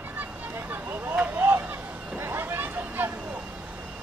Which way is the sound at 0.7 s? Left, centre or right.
Right.